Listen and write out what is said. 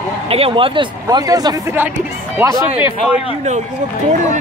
Again, what if there's a what should be a fire? You know, you were born in the